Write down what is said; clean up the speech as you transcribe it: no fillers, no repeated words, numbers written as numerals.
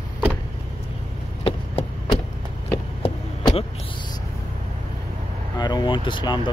Oops. I don't want to slam the